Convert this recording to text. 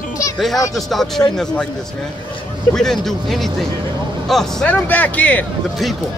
They have to stop treating us like this, man. We didn't do anything. Us. Let them back in. The people.